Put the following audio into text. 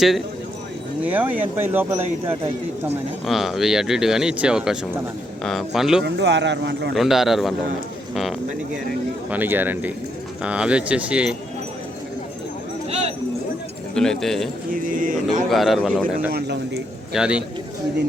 ఇచ్చేది? ఏమో 80 లోపల ఇటు అటు అయితే ఇస్తామని. 1000 అటు ఇటు కానీ ఇచ్చే అవకాశం ఉంది. పండ్లు? రెండు 6 6 వంటలు ఉన్నాయి. రెండు 6 6 వన్లో ఉన్నాయి. పని గ్యారంటీ. పని గ్యారంటీ. అవి వచ్చేసి ఎద్దులైతే ఇది రెండు 6 6 వన్లో ఉన్నాయట. రెండు వంటలు ఉంది. యాది? ఇది.